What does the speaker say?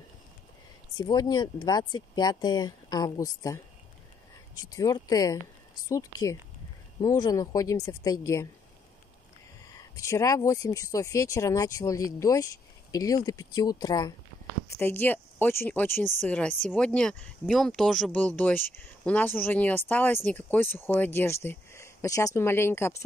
Сегодня 25 августа. Четвёртые сутки мы уже находимся в тайге. Вчера в 8 часов вечера начал лить дождь и лил до 5 утра. В тайге очень-очень сыро. Сегодня днём тоже был дождь. У нас уже не осталось никакой сухой одежды. Вот сейчас мы маленько обсудим.